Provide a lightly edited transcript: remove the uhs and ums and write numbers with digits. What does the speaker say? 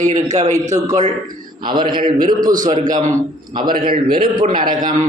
இருக்க வைத்துக்கொள். அவர்கள் விருப்பு சொர்க்கம், அவர்கள் வெறுப்பு நரகம்.